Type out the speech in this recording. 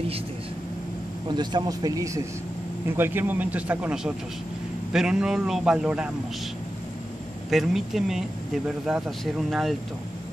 Tristes, cuando estamos felices, en cualquier momento está con nosotros, pero no lo valoramos. Permíteme de verdad hacer un alto.